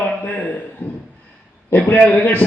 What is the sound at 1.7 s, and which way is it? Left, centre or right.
Speech, left.